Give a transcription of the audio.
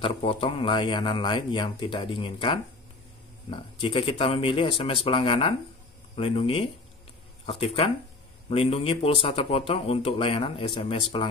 Terpotong layanan lain yang tidak diinginkan. Nah, jika kita memilih SMS berlangganan, melindungi, aktifkan, melindungi pulsa terpotong untuk layanan SMS